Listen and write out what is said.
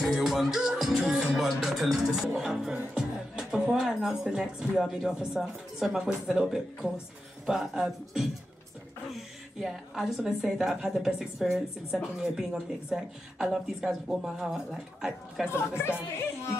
One, juice and bad that tell us. Before I announce the next PR media officer, sorry, my voice is a little bit coarse, but yeah, I just want to say that I've had the best experience in second year being on the exec. I love these guys with all my heart. Like, you guys don't understand. You